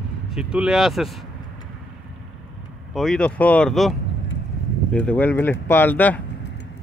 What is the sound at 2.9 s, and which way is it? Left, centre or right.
Speech, centre.